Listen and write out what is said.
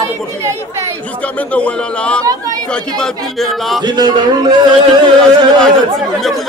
Jusqu'à maintenant, ouais, là, fè qui pas pile là, fè qui pile là, c'est pas gentil. Mais.